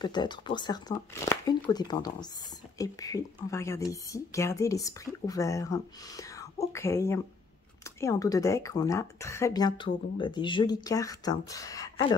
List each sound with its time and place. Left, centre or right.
0.0 s speech: centre